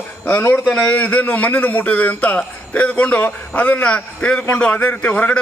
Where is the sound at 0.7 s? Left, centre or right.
Centre.